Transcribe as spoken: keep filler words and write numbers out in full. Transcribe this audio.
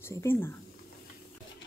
随便拿。